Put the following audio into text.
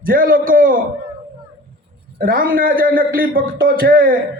જે લોકો રામના જે નકલી ભક્તો છે.